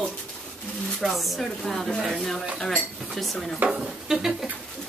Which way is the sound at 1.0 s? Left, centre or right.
Centre.